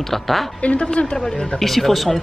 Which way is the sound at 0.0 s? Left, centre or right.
Centre.